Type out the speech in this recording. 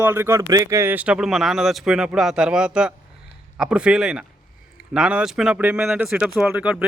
World record break చేసేటప్పుడు మా నాన్న చచ్చిపోయినప్పుడు, ఆ తర్వాత అప్పుడు ఫెయిల్ అయినా. నాన్న చచ్చిపోయినప్పుడు ఏమైందంటే, situps world record.